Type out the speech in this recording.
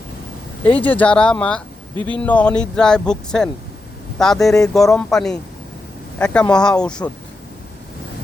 এই যে যারা বিভিন্ন অনিদ্রায় ভুগছেন, তাদের এই গরম পানি একটা মহা ঔষধ।